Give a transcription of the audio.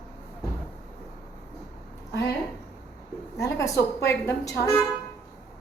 आहे, झालं का सोपं एकदम छान?